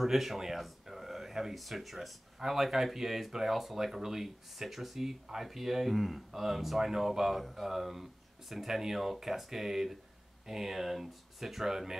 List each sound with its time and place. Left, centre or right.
0.0 s speech: centre